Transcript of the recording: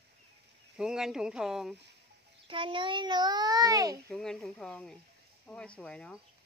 ถุงเงินถุงทอง ทางนี้เลย นี่ถุงเงินถุงทองนี่ โอ้ย สวยเนาะ